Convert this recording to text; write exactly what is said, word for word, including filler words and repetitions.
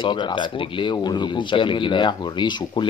الصابع بتاعت رجليه وانه يكون كامل الجناح والريش وكل.